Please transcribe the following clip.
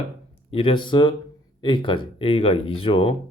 1에서 A까지, A가 2죠.